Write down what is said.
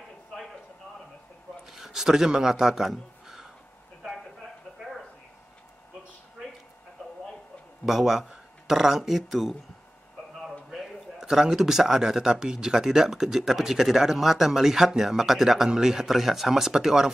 Sturgeon mengatakan bahwa terang itu bisa ada, tetapi jika tidak ada mata melihatnya, maka tidak akan terlihat. Sama seperti orang.